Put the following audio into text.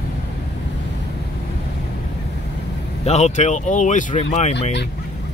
That hotel always remind me.